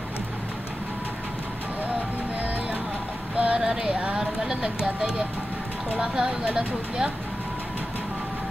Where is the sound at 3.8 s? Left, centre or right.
Right.